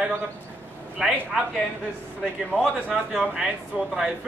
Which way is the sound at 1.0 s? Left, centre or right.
Centre.